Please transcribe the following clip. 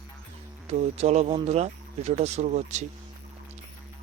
তো চলো বন্ধুরা, ভিডিওটা শুরু করছি।